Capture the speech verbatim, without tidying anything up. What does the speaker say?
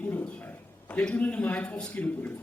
পরিপূরক হয়। জেজুনানে মায়াকভস্কির উপরে।